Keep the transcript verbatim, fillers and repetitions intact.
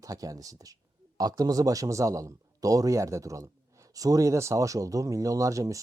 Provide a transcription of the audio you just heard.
Ta kendisidir. Aklımızı başımıza alalım. Doğru yerde duralım. Suriye'de savaş oldu, milyonlarca Müslüman